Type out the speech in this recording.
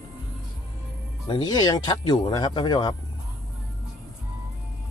ในนี้ก็ยังชัดอยู่นะครับท่านผู้ชมครับ